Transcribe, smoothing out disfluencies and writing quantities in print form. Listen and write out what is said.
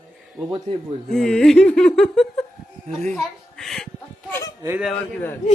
ওপর থেকে বলছে। এই যে আবার কি দেখ।